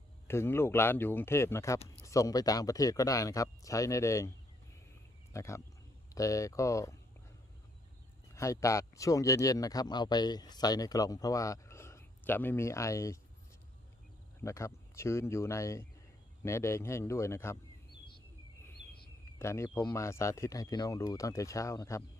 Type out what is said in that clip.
ถึงลูกหลานอยู่กรุงเทพนะครับ ส่งไปต่างประเทศก็ได้นะครับ ใช้ในแดง นะครับ แต่ก็ ให้ตากช่วงเย็นๆนะครับ เอาไปใส่ในกล่อง เพราะว่า จะไม่มีไอ นะครับ ชื้นอยู่ใน แหนแดงแห้งด้วยนะครับ แต่นี้ผมมาสาธิตให้พี่น้องดูตั้งแต่เช้านะครับ